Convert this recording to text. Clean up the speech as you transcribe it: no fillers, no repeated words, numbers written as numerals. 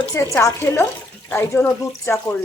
হচ্ছে চা খেলো, তাই জন্য দুধ চা করলাম।